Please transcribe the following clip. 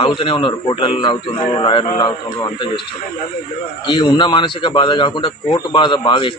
లాగుతూనే ఉన్నారు, కోర్టులలో లాగుతున్నారు, లాయర్లు లాగుతున్నారు, అంతా చేస్తున్నారు. ఈ ఉన్న మానసిక బాధ కాకుండా కోర్టు బాధ బాగా.